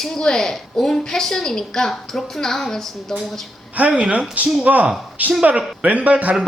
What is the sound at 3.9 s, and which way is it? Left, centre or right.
A man's voice, right.